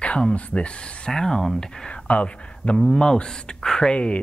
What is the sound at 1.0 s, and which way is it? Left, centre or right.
Speech, centre.